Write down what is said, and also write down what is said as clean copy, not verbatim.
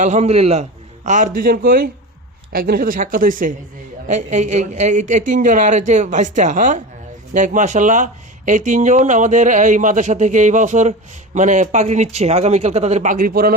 আলহামদুলিল্লাহ। আর দুজন কই? একজনের সাথে সাক্ষাৎ হয়েছে। এই এই এই এই এই তিনজন আর যে ভাইস্তা, হ্যাঁ, যাক মাশাল্লাহ, এই তিনজন আমাদের এই মাদ্রাসা থেকে এই বছর মানে পাগড়ি নিচ্ছে। আগামীকালকে তাদের পাগড়ি পরানো।